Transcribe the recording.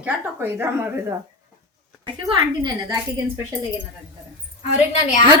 ಕೆಟ್ಟಕ್ಕ ಇದ ಮಾಡಿದ. ಆಕೆಗೂ ಆಂಟಿನೇನದ, ಆಕೆಗೇನು ಸ್ಪೆಷಲ್ ಏನಾರ ಅಂತಾರೆ. ಅವ್ರಿಗೆ ನಾನು ಯಾರು.